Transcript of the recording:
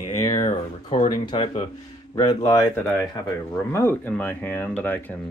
Air or recording type of red light, that I have a remote in my hand that I can